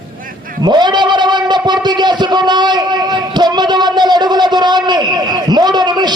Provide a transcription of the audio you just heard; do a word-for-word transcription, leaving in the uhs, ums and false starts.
మూడవ రౌండ్ పూర్తి చేసుకున్నాయి. తొమ్మిది వందల అడుగుల దూరాన్ని మూడు నిమిషాలు.